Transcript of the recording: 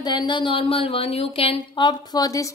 Than the normal one, you can opt for this.